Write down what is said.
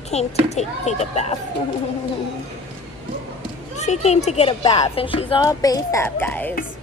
Came to take a bath. She came to get a bath and she's all bathed up, guys.